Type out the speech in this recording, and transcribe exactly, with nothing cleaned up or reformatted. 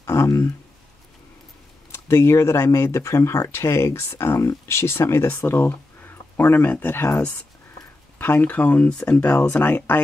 Um, the year that I made the Prim Heart tags, um, she sent me this little ornament that has pine cones and bells, and I, I